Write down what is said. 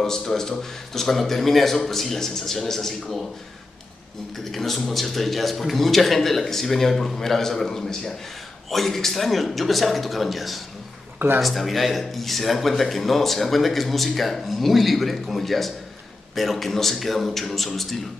Todo esto. Entonces cuando termina eso, pues sí, la sensación es así como de que no es un concierto de jazz, porque mucha gente de la que sí venía hoy por primera vez a vernos me decía: "Oye, qué extraño, yo pensaba que tocaban jazz, ¿no? Claro. Estaba Iraida, y se dan cuenta que no, se dan cuenta que es música muy libre, como el jazz, pero que no se queda mucho en un solo estilo.